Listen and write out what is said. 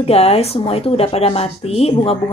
Guys, semua itu udah pada mati, bunga-bunga.